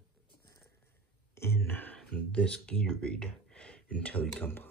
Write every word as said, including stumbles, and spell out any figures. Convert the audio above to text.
In this Gatorade until you come.